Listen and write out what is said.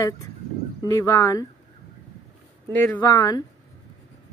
Nirvan.